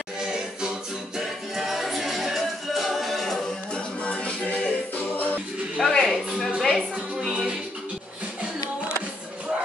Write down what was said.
Okay, so basically.